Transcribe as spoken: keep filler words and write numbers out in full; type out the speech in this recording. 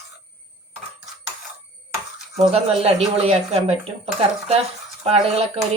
മുഖം നല്ല അടിപൊളിയാക്കാൻ പറ്റും. ഇപ്പോൾ കറുത്ത പാടുകളൊക്കെ ഒരു.